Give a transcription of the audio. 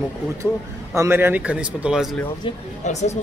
U kutu. Amer i ja nikad nismo dolazili ovdje, ali sad smo.